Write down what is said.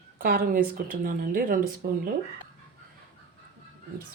కారం వేసుకుంటున్నానండి 2 స్పూన్లు.